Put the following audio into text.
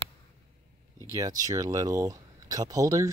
You got your little cup holders.